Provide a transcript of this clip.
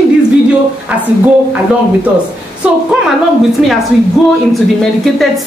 This video as you go along with us. So come along with me as we go into the medicated.